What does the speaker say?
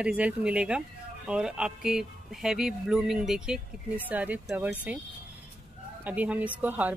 Result मिलेगा। और आपके हैवी ब्लूमिंग देखिए कितने सारे फ्लावर्स हैं। अभी हम इसको।